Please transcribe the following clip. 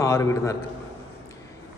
6 வீடு தான் இருக்குது.